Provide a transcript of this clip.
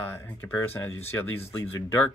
In comparison, as you see how these leaves are dark.